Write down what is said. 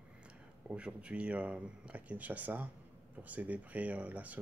Aujourd'hui à Kinshasa pour célébrer la